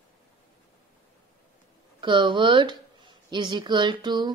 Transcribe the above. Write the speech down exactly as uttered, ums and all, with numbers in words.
covered is equal to.